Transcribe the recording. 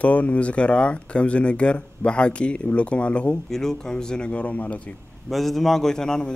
ንምዝከራኣ ከም ዝንገር ብሓቂ እብለኩም ኣለኹ ኢሉ ከም ዝነገሮ ማለት እዩ። በዚ ድማ ጎይታናን።